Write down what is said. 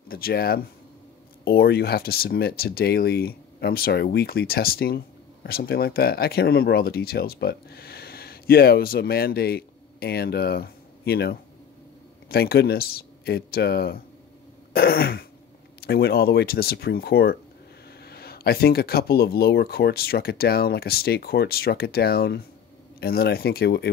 the jab, or you have to submit to weekly testing or something like that. I can't remember all the details, but yeah, it was a mandate, and, you know, thank goodness it went all the way to the Supreme Court. I think a couple of lower courts struck it down, like a state court struck it down, and then I think it